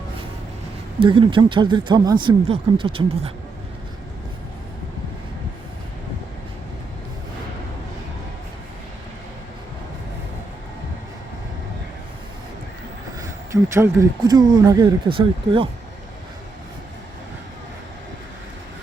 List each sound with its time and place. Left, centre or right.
0.9 s speech: right
13.1 s speech: centre